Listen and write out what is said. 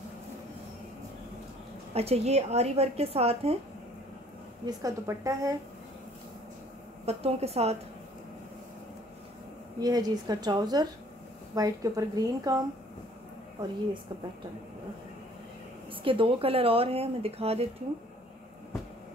अच्छा, ये आरी वर्क के साथ हैं। ये इसका दुपट्टा है पत्तों के साथ। ये है जी इसका ट्राउज़र, वाइट के ऊपर ग्रीन काम, और ये इसका पैटर्न पूरा। इसके दो कलर और हैं, मैं दिखा देती हूँ।